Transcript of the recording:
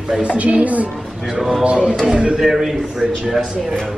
Cheese. This is a dairy fridge, yes.